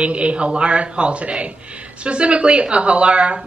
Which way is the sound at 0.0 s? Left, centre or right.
Right.